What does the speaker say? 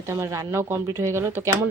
আমার রান্নাও কমপ্লিট হয়ে গেল। তো কেমন